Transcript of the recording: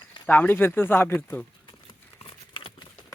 तांबडी फिरतो, सहा फिरतो.